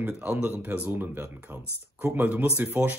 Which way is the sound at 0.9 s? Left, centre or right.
Right.